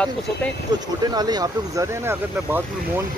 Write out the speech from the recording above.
रात को सोते हैं। जो छोटे नाले यहाँ पे गुजर रहे हैं ना, अगर मैं बात करूँ मोहन।